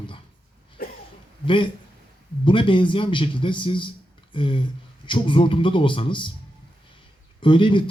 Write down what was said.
Ve buna benzeyen bir şekilde siz çok zor durumda da olsanız öyle bir